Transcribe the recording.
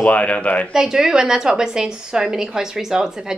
Away, don't they? They do, and that's what we're seeing so many close results. They've had